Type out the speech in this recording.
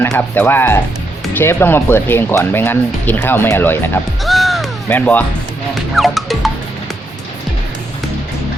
นะครับ แต่ว่าเชฟต้องมาเปิดเพลงก่อนไม่งั้นกินข้าวไม่อร่อยนะครับ แม่นบอ แม่นครับ